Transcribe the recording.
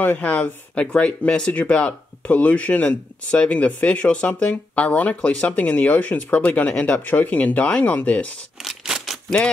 Have a great message about pollution and saving the fish or something? Ironically, something in the ocean's probably going to end up choking and dying on this.